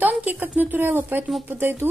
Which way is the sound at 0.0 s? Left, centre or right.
Right.